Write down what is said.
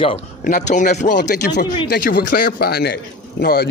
Go. And I told him that's wrong. Thank you for clarifying that. No,